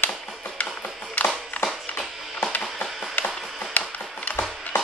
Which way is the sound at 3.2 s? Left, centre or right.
Left.